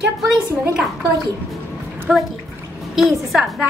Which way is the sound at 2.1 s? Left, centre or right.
Centre.